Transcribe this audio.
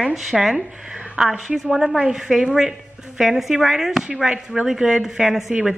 Shenn. She's one of my favorite fantasy writers. She writes really good fantasy with